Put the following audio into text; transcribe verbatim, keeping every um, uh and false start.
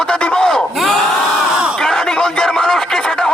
হতে দিব? কেরানীগঞ্জের মানুষ কি সেটা?